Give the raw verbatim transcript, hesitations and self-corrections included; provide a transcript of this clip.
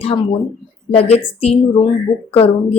थांबून लगेच तीन रूम बुक करून.